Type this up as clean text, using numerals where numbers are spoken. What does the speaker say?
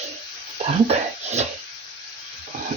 Так.